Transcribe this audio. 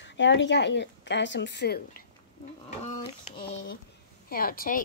I already got you guys some food. Okay. Here, take.